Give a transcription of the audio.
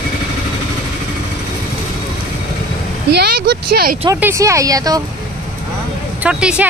ये गुच्छी आई, छोटी सी आई है तो छोटी सी।